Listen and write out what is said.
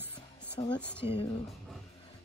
So let's do